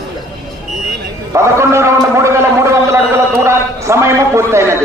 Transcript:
11వ round 3300 అడుగుల దూరం సమయము పూర్తయినది.